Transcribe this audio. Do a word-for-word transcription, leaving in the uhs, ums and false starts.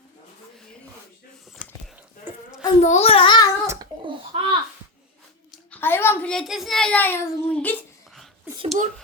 Ne oluyor ha? Oha. Hayvan pilatesi nereden yazdın? Git spor.